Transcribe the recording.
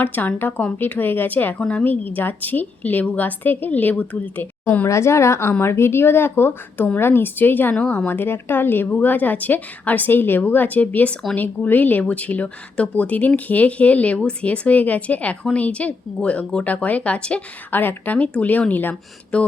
আমার চানটা কমপ্লিট হয়ে গেছে, এখন আমি যাচ্ছি লেবু গাছ থেকে লেবু তুলতে। তোমরা যারা আমার ভিডিও দেখো তোমরা নিশ্চয়ই জানো আমাদের একটা লেবু গাছ আছে, আর সেই লেবু গাছে বেশ অনেকগুলোই লেবু ছিল। তো প্রতিদিন খেয়ে খেয়ে লেবু শেষ হয়ে গেছে, এখন এই যে গোটা কয়েক আছে, আর একটা আমি তুলেও নিলাম। তো।